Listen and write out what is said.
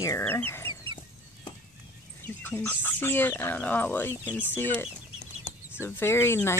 Here. You can see it. I don't know how well you can see it. It's a very nice.